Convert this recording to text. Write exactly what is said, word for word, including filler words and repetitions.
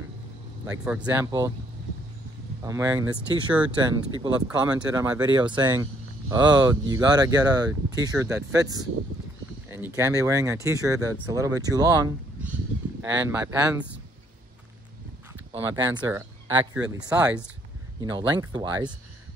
Like, for example, I'm wearing this t-shirt and people have commented on my video saying, oh, you gotta get a t-shirt that fits and you can't be wearing a t-shirt that's a little bit too long. And my pants, well, my pants are accurately sized, you know, lengthwise.